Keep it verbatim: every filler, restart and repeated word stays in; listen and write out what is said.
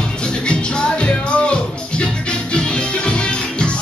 Till you get your Valeu! Get the get do it, do it.